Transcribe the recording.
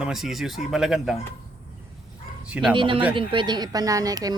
Naman sisiw si Malagandang. Sinama ko dyan. Hindi naman din pwedeng ipananay kay.